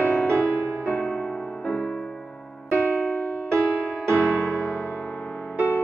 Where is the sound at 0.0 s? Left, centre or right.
Left.